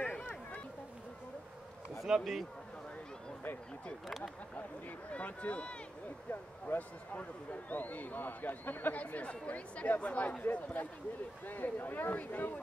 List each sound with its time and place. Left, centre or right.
0.0 s a sound: left
2.0 s a man's voice: centre
4.2 s a man's voice: left
8.9 s a man's voice: left